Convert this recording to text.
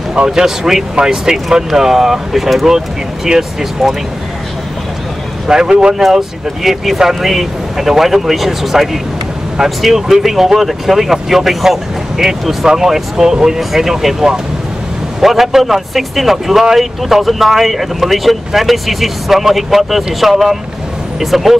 I'll just read my statement which I wrote in tears this morning. Like everyone else in the DAP family and the wider Malaysian society, I'm still grieving over the killing of Teoh Beng Hock, aide to Selangor Exco Enyong Heng Wah. What happened on 16th of July 2009 at the Malaysian MACC Selangor headquarters in Shah Alam is the most